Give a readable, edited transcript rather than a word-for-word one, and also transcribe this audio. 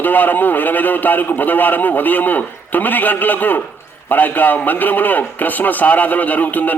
బుధవారము 25వ తారీఖు బుధవారము ఉదయము 9 గంటలకు మన యొక్క మందిరములో క్రిస్మస్ ఆరాధన జరుగుతుందండి.